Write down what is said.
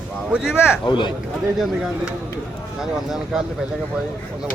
മുജീബേ. ആവൂലേ? അതേ ചെന്ന് ഞാൻ 1.75-ന് പെല്ലൊക്കെ പോയി ഒന്ന്.